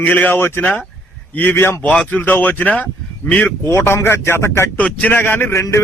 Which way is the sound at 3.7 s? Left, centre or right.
Left.